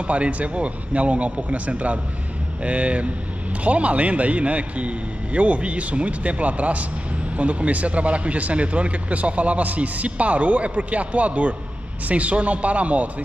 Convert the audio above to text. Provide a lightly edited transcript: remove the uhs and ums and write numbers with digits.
Um parênteses, eu vou me alongar um pouco nessa entrada. Rola uma lenda aí, né, que eu ouvi isso muito tempo lá atrás, quando eu comecei a trabalhar com injeção eletrônica, que o pessoal falava assim: se parou é porque é atuador, sensor não para a moto.